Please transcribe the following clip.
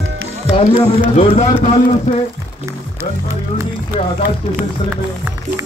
तालियां, जोरदार तालियों से run for unity के आगाज के सिलसिले में।